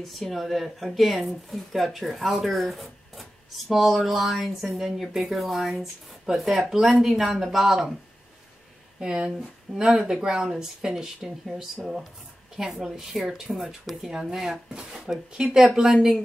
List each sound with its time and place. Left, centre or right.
0.0 s speech: centre
9.0 s speech: centre